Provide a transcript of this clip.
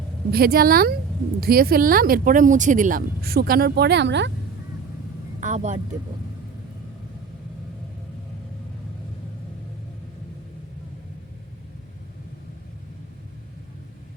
ভেজালাম, ধুয়ে ফেললাম, এরপরে মুছে দিলাম। শুকানোর পরে আমরা আবার দেব।